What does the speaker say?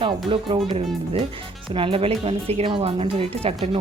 அவ்வளோ க்ரௌட் இருந்தது. ஸோ நல்ல வேலைக்கு வந்து சீக்கிரமாக வாங்கன்னு சொல்லிட்டு டக்கு டக்குன்னு.